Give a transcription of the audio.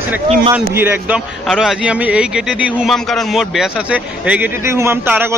কিমান ভিৰ একদম। আৰু আজি আমি এই গেটেদি সোমাম, কাৰণ মোৰ বেচ আছে, এই গেটেদি সোমাম। তাৰ আগত।